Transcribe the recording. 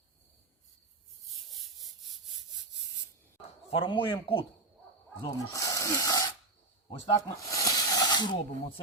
Формуємо кут зовнішній. Ось так ми робимо це.